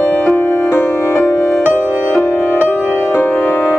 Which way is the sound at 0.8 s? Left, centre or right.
Left.